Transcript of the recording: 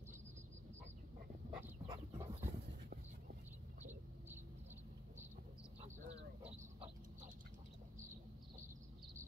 Good girl.